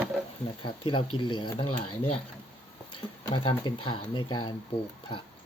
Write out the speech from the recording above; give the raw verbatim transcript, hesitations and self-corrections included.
นะครับ ที่เรากินเหลือทั้งหลายเนี่ย มาทำเป็นฐานในการปลูกผัก